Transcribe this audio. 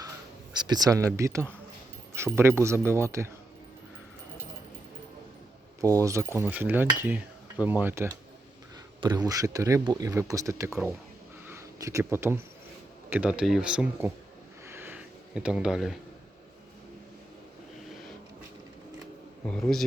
Спеціальна біта, щоб рибу забивати. По закону Фінляндії ви маєте приглушити рибу і випустити кров. Тільки потім кидати її в сумку і так далі. В Грузії.